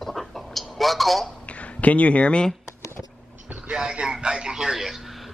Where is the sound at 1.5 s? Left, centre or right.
Left.